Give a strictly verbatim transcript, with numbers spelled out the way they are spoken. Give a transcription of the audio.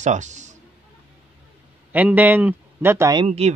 And then, the time given.